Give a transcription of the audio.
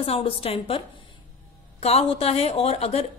Sound उस time पर का होता है। और अगर